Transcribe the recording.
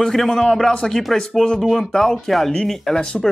Eu queria mandar um abraço aqui pra esposa do Antal, que é a Aline, ela é super